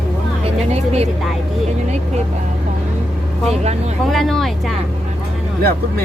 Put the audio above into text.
เห็นอยู่ในคลิป สิตายที่ เห็นอยู่ในคลิปของเด็กละน้อย ของละน้อยจ้าของละน้อย แล้วคุณแม่